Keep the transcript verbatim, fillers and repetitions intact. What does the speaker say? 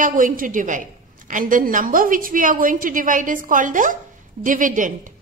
Are going to divide, and the number which we are going to divide is called the dividend.